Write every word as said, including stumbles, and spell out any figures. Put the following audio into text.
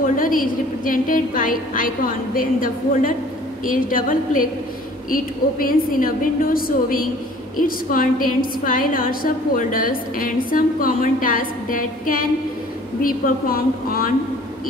Folder is represented by icon. When the folder is double-clicked, it opens in a window showing its contents, file or subfolders, and some common tasks that can be performed on.